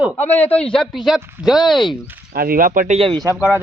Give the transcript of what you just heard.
અમે એ તો હિસાબ પિસાબ જઈ. આ વિવાહ પટી ગયા, હિસાબ કરવા.